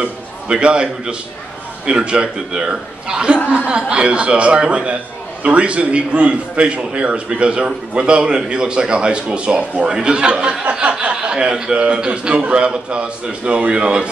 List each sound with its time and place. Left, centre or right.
0.0 s a man's voice: centre